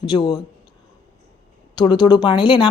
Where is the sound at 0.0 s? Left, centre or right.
Centre.